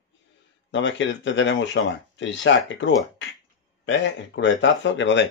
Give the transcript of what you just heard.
No me quiere tener mucho más. Trinchar, que crúa. ¿Ves? El cruetazo que lo dé.